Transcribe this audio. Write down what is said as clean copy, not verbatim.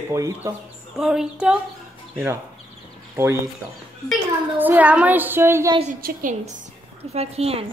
Pollito. Burrito? Mira, pollito. So I'm going to show you guys the chickens, if I can.